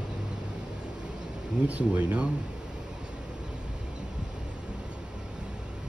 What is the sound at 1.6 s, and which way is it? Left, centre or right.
Speech, right.